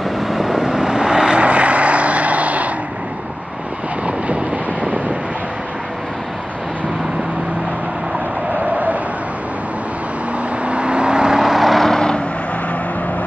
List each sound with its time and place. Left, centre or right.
0.3 s vehicle: centre; by 2.7 s right
10.7 s vehicle: right; by 11.9 s centre
11.9 s vehicle: centre